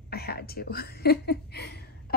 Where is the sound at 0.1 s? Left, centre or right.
Left.